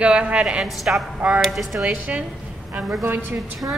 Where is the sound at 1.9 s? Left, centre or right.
Right.